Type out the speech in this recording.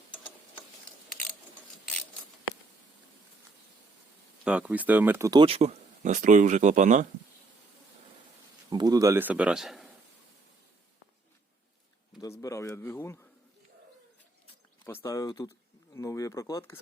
Так, виставив мертву точку, настроїв вже клапана. Буду далі собирать. Дозбирав я двигун. Поставив тут нові прокладки.